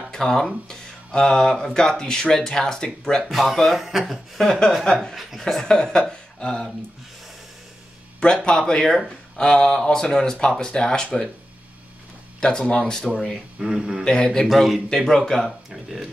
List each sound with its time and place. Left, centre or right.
0.1 s speech: centre
3.3 s speech: centre
4.4 s speech: centre
8.5 s speech: centre
12.4 s speech: left
13.6 s speech: centre
14.0 s speech: centre
14.5 s speech: centre
15.7 s speech: centre